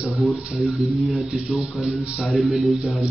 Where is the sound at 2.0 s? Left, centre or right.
Right.